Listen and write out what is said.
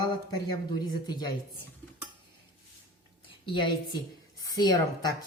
Тепер я буду різати яйці. Яйці з сиром так.